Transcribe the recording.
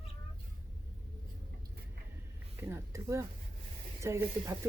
이렇게 놔두고요. 자, 이것도 밥도.